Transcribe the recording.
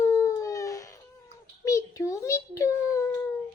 Mithu Mithu.